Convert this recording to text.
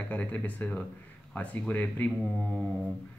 Care trebuie să asigure primul.